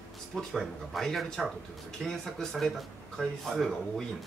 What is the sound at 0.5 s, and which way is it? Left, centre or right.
Speech, centre.